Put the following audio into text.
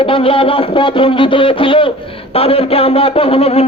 বাংলার রাজপথ রঞ্জিত হয়েছিল, তাদেরকে আমরা কখনো।